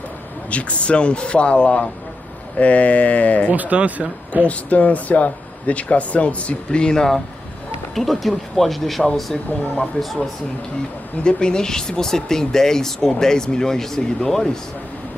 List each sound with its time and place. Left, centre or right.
0.5 s speech: left
3.5 s speech: right
4.5 s speech: left
6.7 s speech: centre
7.9 s speech: centre
11.2 s speech: left